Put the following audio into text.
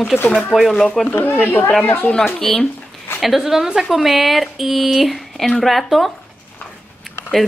Mucho comer pollo loco, entonces encontramos uno aquí. Entonces vamos a comer y en un rato les